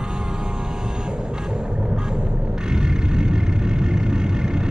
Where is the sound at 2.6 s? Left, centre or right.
Centre.